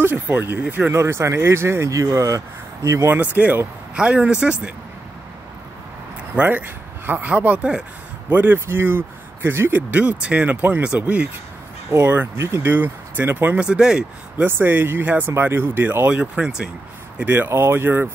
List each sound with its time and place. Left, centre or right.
0.0 s speech: right
0.9 s speech: right
1.9 s speech: right
3.1 s speech: right
6.3 s speech: right
8.3 s speech: right
11.9 s speech: right
13.7 s speech: centre
14.4 s speech: right
17.2 s speech: right